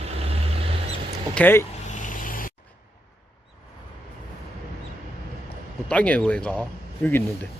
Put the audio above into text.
오케이. 그 땅에 왜 가? 여기 있는데.